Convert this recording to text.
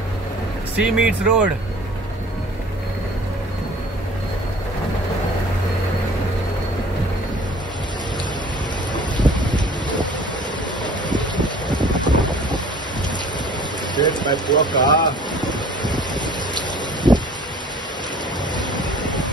Sea meets road. That's my poor car.